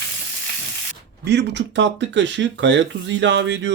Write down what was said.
1,5 tatlı kaşığı kaya tuzu ilave ediyorum.